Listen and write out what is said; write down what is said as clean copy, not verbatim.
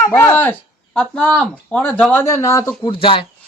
બસ આત્મામ કોને જવા દે, ના તો કૂટ જાય.